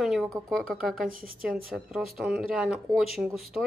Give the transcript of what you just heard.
У него какая консистенция, просто он реально очень густой.